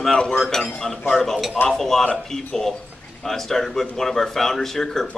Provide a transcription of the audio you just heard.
Amount of work on the part of an awful lot of people. I started with one of our founders here, Kurt.